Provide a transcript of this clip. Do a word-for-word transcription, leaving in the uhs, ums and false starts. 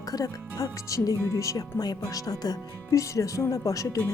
Kalkarak park içinde yürüyüş yapmaya başladı. Bir süre sonra başı dönen.